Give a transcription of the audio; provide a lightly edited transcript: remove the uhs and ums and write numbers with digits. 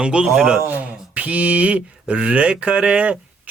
Pi R kare.